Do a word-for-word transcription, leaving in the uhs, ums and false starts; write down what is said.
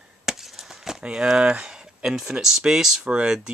Uh, infinite space for a